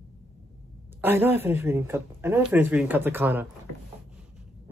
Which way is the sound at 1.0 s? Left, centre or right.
Centre.